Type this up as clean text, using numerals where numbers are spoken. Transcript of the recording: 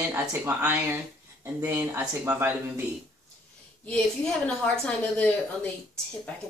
I take my iron, and then I take my vitamin B. Yeah, if you're having a hard time, on the tip I can